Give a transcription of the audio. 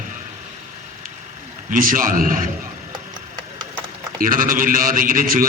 വിശാൽ ഇടതടവില്ലാതെ ഇരച്ചു.